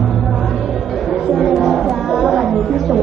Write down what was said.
เชิญเลยนะจ๊ะวันนี้ที่ศูนย์